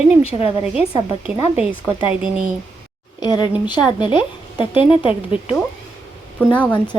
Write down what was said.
2 ನಿಮಿಷಗಳವರೆಗೆ ಸಬ್ಬಕ್ಕಿನ ಬೇಯಿಸ್ಕೊತಾ ಇದ್ದೀನಿ. 2 ನಿಮಿಷ ಆದಮೇಲೆ ತಟ್ಟೆನ ತೆಗೆದುಬಿಟ್ಟು ಪುನಃ ಒಂದು.